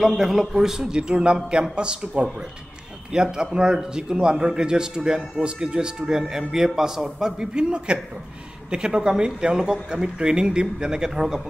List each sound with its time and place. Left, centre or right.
0.2 s a man's voice: centre